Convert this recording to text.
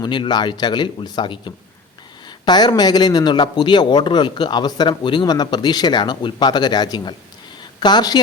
മുന്നിലുള്ള ആഴ്ചകളിൽ ഉത്സാഹിക്കും. ടയർ മേഖലയിൽ നിന്നുള്ള പുതിയ ഓർഡറുകൾക്ക് അവസരം ഒരുങ്ങുമെന്ന പ്രതീക്ഷയിലാണ് ഉൽപ്പാദക രാജ്യങ്ങൾ. കാർഷിക.